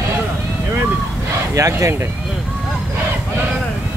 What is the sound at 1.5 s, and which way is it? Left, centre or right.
Speech, right.